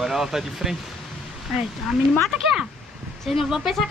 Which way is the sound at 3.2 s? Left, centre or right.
Centre.